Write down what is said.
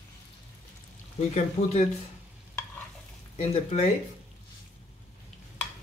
We can put it in the plate.